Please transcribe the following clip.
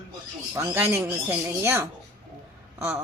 왕관앵무새는요.